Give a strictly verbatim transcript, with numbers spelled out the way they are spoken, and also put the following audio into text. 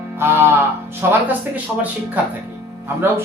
আহ, সবার কাছ থেকে সবার শিক্ষা থাকে, আমরাও।